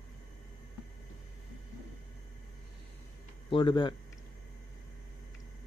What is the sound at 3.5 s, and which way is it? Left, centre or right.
Speech, left.